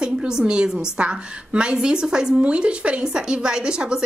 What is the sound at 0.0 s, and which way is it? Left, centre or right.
A woman's voice, centre.